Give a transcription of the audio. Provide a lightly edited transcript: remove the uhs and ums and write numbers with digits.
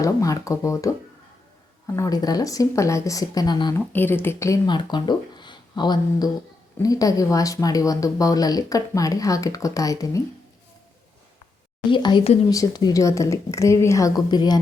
ಮಾಡ್ಕೋಬೋದು. ನೋಡಿದ್ರಲ್ಲ, ಸಿಂಪಲ್ಲಾಗಿ ಸಿಪ್ಪೆನ ನಾನು ಈ ರೀತಿ ಕ್ಲೀನ್ ಮಾಡಿಕೊಂಡು ಒಂದು ನೀಟಾಗಿ ವಾಶ್ ಮಾಡಿ ಒಂದು ಬೌಲಲ್ಲಿ ಕಟ್ ಮಾಡಿ ಹಾಕಿಟ್ಕೋತಾ ಇದ್ದೀನಿ. ಈ 5 ನಿಮಿಷದ ವಿಡಿಯೋದಲ್ಲಿ ಗ್ರೇವಿ ಹಾಗೂ ಬಿರಿಯಾನಿ.